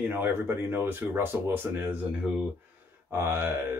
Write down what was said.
You know, everybody knows who Russell Wilson is and who